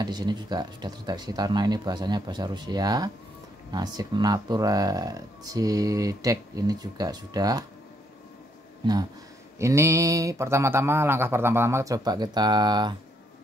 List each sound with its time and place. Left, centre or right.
0.0 s speech: centre
9.6 s speech: centre